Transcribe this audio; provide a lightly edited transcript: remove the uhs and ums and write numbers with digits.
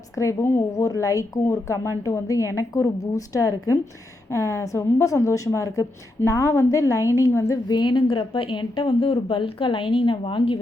சப்ஸ்கிரைபும் ஒவ்வொரு லைக்கும் ஒரு கமெண்ட்டும் வந்து எனக்கு ஒரு பூஸ்ட்டாக இருக்குது. ரொம்ப சந்தோஷமாக இருக்குது. நான் வந்து லைனிங் வந்து வேணுங்கிறப்ப என்கிட்ட வந்து ஒரு பல்காக லைனிங் நான் வாங்கி.